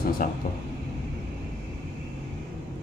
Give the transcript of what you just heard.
Ng sakto.